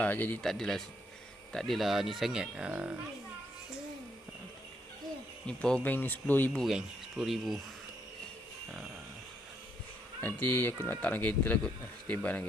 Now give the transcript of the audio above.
Jadi tak adalah ni sangat. Ni power bank ni 10,000 geng, 10,000. Nanti aku nak letak dalam kereta lah kot. Standby dalam.